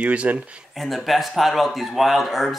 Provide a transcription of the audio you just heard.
Using. And the best part about these wild herbs